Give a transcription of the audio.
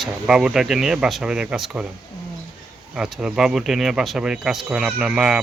আচ্ছা, বাবুটাকে নিয়ে বাসা বাড়িতে কাজ করেন। আচ্ছা, তো বাবুটা নিয়ে বাসা বাড়ি কাজ করেন, আপনার মা